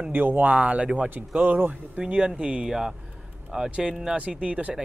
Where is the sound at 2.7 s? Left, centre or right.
Centre.